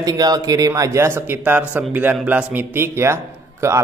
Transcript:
Tinggal kirim aja sekitar 19 mythic ya ke.